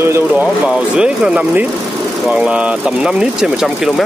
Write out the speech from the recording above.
Rơi đâu đó vào dưới 5 lít hoặc là tầm 5 lít trên 100 km.